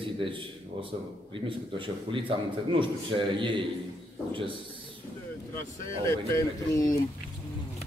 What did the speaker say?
Deci o să primiți câte o șepculiță, am înțeles, nu știu ce ei, ce Traseele pentru.